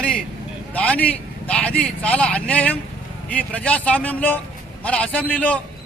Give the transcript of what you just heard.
అది చాలా అన్యాయం. ఈ ప్రజాస్వామ్యంలో మన అసెంబ్లీలో.